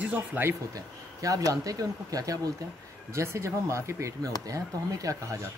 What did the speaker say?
Of life होते हैं, क्या आप जानते हैं कि उनको क्या क्या बोलते हैं? जैसे जब हम माँ के पेट में होते हैं तो हमें क्या कहा जाता है?